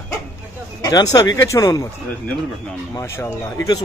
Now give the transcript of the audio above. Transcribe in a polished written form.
جان صٲب، یہِ کَتہِ چھُن اوٚنمُت؟ یہِ حظ چھُ نیٚبرٕ پٮ۪ٹھ مےٚ اوٚنمُت۔ ماشاء اللہ۔ یہِ کٔژ؟